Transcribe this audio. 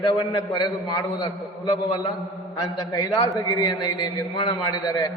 ಗಿಡವನ್ನು ಕೊರೆದು ಮಾಡುವುದಷ್ಟು ಸುಲಭವಲ್ಲ. ಅಂತ ಕೈಲಾಸಗಿರಿಯನ್ನು ಇಲ್ಲಿ ನಿರ್ಮಾಣ ಮಾಡಿದ್ದಾರೆ.